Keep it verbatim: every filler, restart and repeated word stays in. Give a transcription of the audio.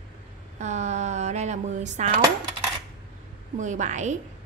À, đây là mười sáu, mười bảy.